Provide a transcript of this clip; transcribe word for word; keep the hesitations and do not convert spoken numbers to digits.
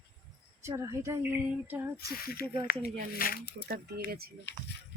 চলো, এটা এটা হচ্ছে কিসের গাছ আমি জানি না, কোথাও দিয়ে গেছিলো।